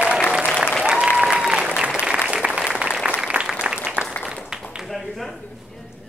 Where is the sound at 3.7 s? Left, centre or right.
Right.